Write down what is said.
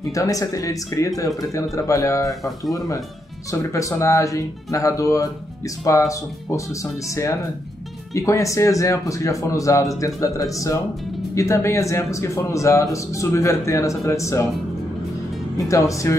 Então, nesse ateliê de escrita, eu pretendo trabalhar com a turma sobre personagem, narrador, espaço, construção de cena e conhecer exemplos que já foram usados dentro da tradição e também exemplos que foram usados subvertendo essa tradição. Então, se